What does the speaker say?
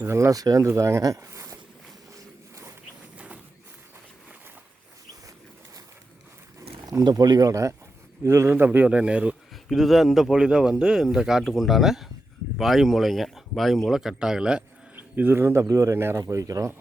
இதெல்லாம் சேர்ந்து தாங்க. இந்த பொலியோட இதிலிருந்து அப்படியே ஒரு நேரு இதுதான். இந்த பொலி தான் வந்து இந்த காட்டுக்கு உண்டான வாயு மூளைங்க. வாயு மூளை கட்டாகலை. இதிலிருந்து அப்படியே ஒரு நேராக போய்க்கிறோம்.